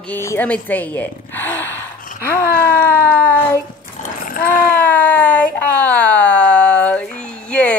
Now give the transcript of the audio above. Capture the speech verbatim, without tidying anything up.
Let me see it. Hi. Hi. Oh, yeah.